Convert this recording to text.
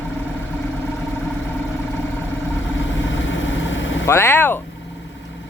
พอแล้ว